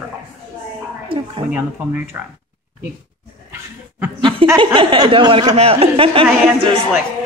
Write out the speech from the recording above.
Okay. When you're on the pulmonary triad. I don't want to come out. My hands are slick.